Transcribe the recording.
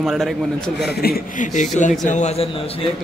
मला डायरेक्ट म्हणून चल करा तुम्ही. 1,09,900.